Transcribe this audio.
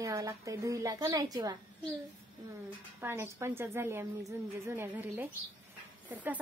यावं लागतंय धुईला का नाही चिवा? पाण्याची पंचायत झाली आम्ही जुन्या घरीले. तर कसा.